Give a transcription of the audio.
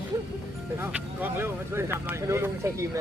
เอากล้องเร็วมาช่วยจับหน่อย ไม่รู้ลุงใช้ครีมเลย